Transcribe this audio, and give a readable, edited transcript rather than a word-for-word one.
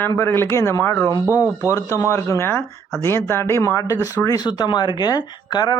நண்பர்களுக்கு இந்த மாடு ரொம்பவும் பொருத்தமாக இருக்குங்க. அதையும் தாண்டி மாட்டுக்கு சுழி சுத்தமாக இருக்குது. கறவை.